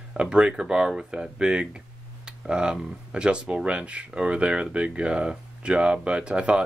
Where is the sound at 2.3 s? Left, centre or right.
Centre.